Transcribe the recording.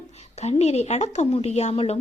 கண்ணீரை அடக்க முடியாமலும்.